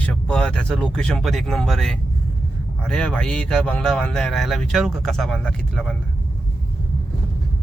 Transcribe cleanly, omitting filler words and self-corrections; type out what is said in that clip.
शप्पथ, त्याचं लोकेशन पण एक नंबर आहे. अरे भाई, काय बंगला बांधलाय. राहायला विचारू का कसा बांधला, कितीला बांधला?